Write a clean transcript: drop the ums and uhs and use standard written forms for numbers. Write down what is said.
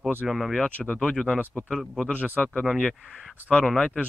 Pozivam navijače da dođu da nas podrže sad kad nam je stvarno najteže.